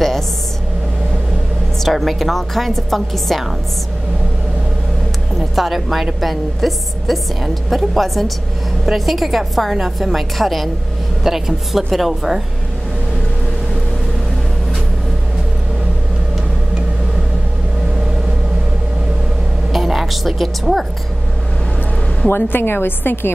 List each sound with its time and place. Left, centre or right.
1.8 s a woman's voice: centre
5.6 s a woman's voice: centre
19.7 s music: centre
22.3 s a woman's voice: left